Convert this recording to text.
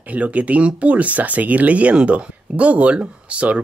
Es lo que te impulsa a seguir leyendo. Gogol,